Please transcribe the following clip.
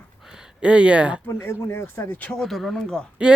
예, 예. 나쁜 애군의 역살이 치고 들어오는 거. 예.